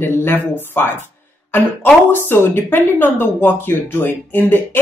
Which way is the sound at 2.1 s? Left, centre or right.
Left.